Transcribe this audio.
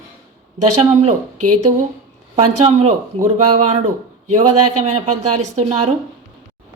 దశమంలో కేతువు, పంచమంలో గురు భగవానుడు యోగదాయకమైన ఫలితాలు ఇస్తున్నారు.